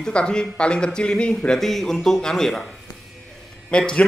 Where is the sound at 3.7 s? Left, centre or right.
Centre.